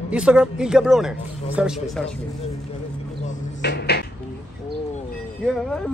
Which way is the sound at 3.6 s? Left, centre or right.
Left.